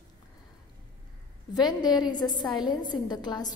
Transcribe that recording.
When there is a silence in the class.